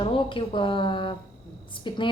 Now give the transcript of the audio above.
Років. Спідниця.